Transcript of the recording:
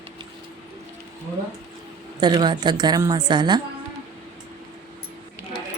తర్వాత గరం మసాలా.